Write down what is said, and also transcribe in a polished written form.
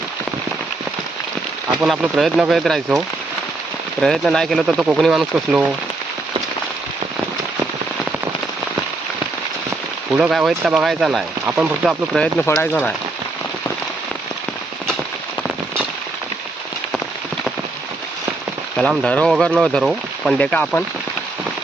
आपण आपला प्रयत्न करत राहायचो. प्रयत्न नाही केलो तर तो कोकणी माणूस कसलो. पुढं काय होईल तर बघायचा नाही, आपण फक्त आपला प्रयत्न सोडायचा नाही. कलाम धरो वगैरे न धरो, पण देखा आपण.